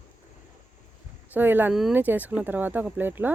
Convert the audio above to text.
So ఇలా అన్నీ చేసుకున్న తర్వాత ఒక ప్లేట్లో.